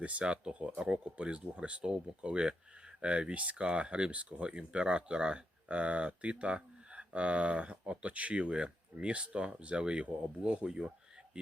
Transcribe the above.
10-го року по Різдву Христовому, коли війська римського імператора Тита оточили місто, взяли його облогою.